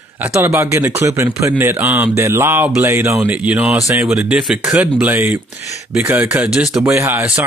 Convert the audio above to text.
I thought about getting a clip and putting that log blade on it, you know what I'm saying, with a different cutting blade, because just the way how it sounds.